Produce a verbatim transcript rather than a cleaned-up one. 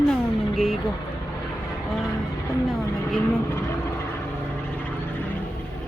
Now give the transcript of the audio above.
나오는 게 이거. 아, 꽃 나오는 게 일만큼.